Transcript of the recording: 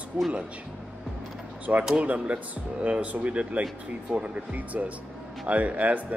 School lunch. So I told them, so we did like 300-400 pizzas. I asked them.